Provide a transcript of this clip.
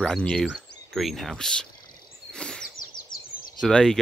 Brand new greenhouse. So there you go.